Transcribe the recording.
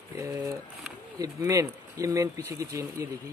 ये मेन पीछे की चेन, ये देखिए।